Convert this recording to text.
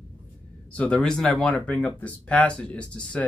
So the reason I want to bring up this passage is to say